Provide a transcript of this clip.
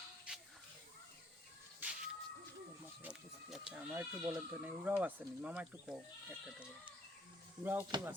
মাসের উপস্থিত আছে। আমার একটু বলেন তো, নেই ওরাও আসেনি মামা, একটু কও একটা একটা করে। ওরাও কেউ।